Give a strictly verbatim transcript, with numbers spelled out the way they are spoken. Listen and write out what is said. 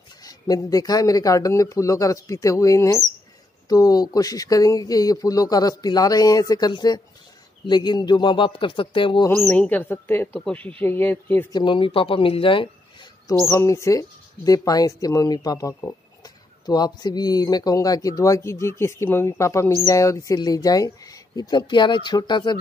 मैंने देखा है मेरे गार्डन में फूलों का रस पीते हुए इन्हें, तो कोशिश करेंगे कि ये फूलों का रस पिला रहे हैं इसे कल से, लेकिन जो माँ बाप कर सकते हैं वो हम नहीं कर सकते। तो कोशिश यही है कि इसके मम्मी पापा मिल जाएं तो हम इसे दे पाएँ इसके मम्मी पापा को। तो आपसे भी मैं कहूँगा कि दुआ कीजिए कि इसके मम्मी पापा मिल जाएं और इसे ले जाएं। इतना प्यारा छोटा सा।